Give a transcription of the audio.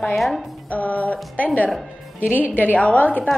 Pencapaian tender. Jadi dari awal kita